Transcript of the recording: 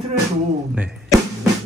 네.